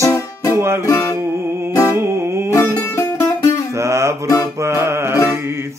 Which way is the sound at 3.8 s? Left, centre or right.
Right.